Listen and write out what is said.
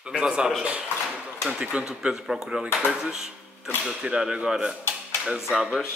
Vamos às abas. Portanto, enquanto o Pedro procura ali coisas, estamos a tirar agora as abas.